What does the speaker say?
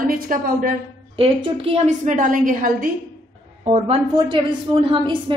मिर्च का पाउडर, एक चुटकी हम इसमें डालेंगे हल्दी और 1/4 टेबलस्पून हम इसमें।